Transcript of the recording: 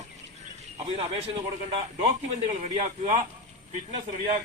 അപ്പൊ ഇതിന് അപേക്ഷ ഒന്നും കൊടുക്കേണ്ട, ഡോക്യുമെന്റുകൾ റെഡിയാക്കുക, ഫിറ്റ്നസ് റെഡിയാക്കുക.